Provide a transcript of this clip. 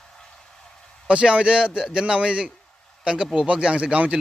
अशें हांवें जेन्ना हांवें तांकां पळोवपाक जाय हांगासर गांवचे.